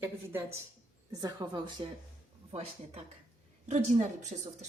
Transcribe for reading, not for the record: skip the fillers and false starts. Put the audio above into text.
Jak widać, zachował się właśnie tak. Rodzina Lipszyców też.